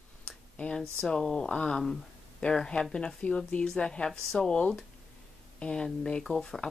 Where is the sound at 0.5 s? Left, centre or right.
Left.